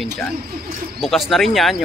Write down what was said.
Dyan. Bukas na rin yan.